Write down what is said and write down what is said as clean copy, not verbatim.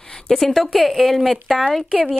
Yo siento que el metal que viene